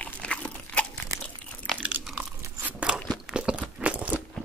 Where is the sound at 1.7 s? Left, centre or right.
Right.